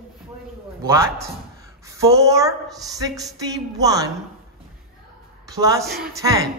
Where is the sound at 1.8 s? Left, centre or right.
Centre.